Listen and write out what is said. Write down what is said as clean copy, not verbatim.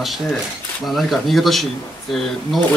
まして、何か新潟市の。